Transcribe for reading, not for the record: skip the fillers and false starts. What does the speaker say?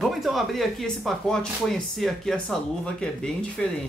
Vamos então abrir aqui esse pacote e conhecer aqui essa luva que é bem diferente.